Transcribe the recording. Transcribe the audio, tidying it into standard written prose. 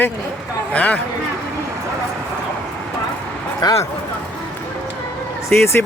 40